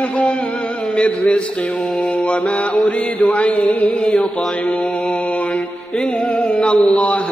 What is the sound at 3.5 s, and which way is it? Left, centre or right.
Mantra, left.